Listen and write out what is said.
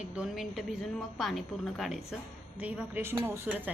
1-2 मिनटं भिजून मग पाणी पूर्ण काढायचं. तर ही भाकरी अशी मऊसूरच आहे.